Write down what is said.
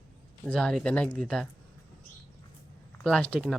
જો આ રીતે નાખી દીધા પ્લાસ્ટિકના.